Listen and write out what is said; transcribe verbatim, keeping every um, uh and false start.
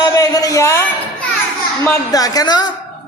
হবে এখানে ইয়া মাদ্দা। কেন?